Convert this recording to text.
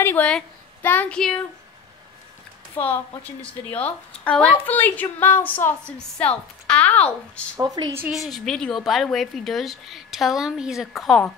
Anyway, thank you for watching this video. Hopefully Jamal sorts himself out. Hopefully he sees this video. By the way, if he does, tell him he's a cock.